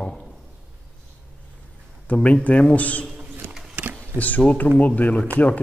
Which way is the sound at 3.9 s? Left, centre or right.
Left.